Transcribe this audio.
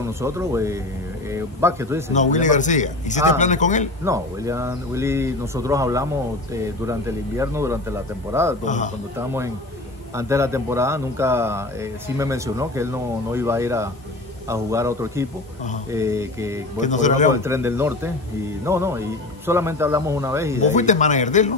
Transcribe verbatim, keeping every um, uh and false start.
Nosotros, eh, eh, Vázquez, tú dices. No, Willy García. ¿Hiciste ah, planes con él? No, William, Willy, nosotros hablamos eh, durante el invierno, durante la temporada, cuando, cuando estábamos en, antes de la temporada, nunca, eh, sí me mencionó que él no, no iba a ir a, a jugar a otro equipo, eh, que, que no con el Tren del Norte, y no, no, y solamente hablamos una vez. Y ahí, Vos fuiste manager de él, ¿no?